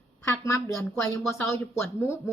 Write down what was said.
พักมาเดือนกว่ายังบ่เซาอยู่ ปวดมูบ